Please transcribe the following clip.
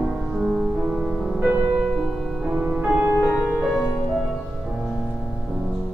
(no speech)